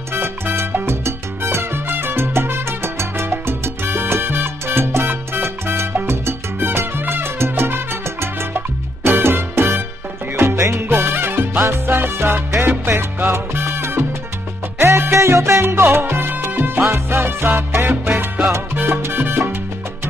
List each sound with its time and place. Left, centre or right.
0.1 s salsa music: right
14.8 s music: right
16.9 s salsa music: right